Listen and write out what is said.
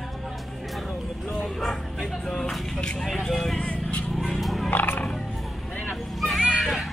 Vlog, vlog, welcome to my guys.